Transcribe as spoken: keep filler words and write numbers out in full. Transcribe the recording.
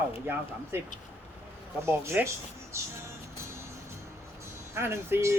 ยาว สามสิบ กระบอกเล็ก ห้าหนึ่งสี่